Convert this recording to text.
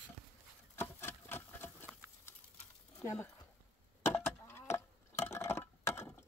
نمک.